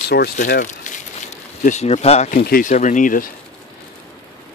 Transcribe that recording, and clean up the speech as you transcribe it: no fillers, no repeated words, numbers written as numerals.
Source to have just in your pack in case ever needed.